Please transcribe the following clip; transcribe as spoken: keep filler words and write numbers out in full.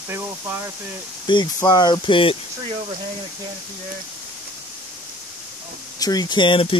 Big old fire pit. Big fire pit. Tree overhanging the canopy there. Oh, Tree canopy.